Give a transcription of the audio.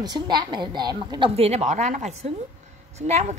Xứng đáng để mà cái đồng tiền nó bỏ ra nó phải xứng đáng với.